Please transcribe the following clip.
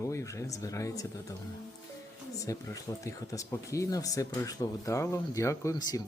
І вже збирається додому. Все пройшло тихо та спокійно, все пройшло вдало. Дякуємо всім.